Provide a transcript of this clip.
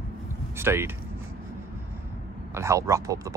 Stayed and helped wrap up the